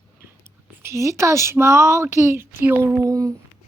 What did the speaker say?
Sizi taşımak istiyorum.